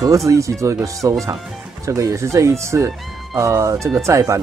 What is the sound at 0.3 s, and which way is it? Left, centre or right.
Speech, right.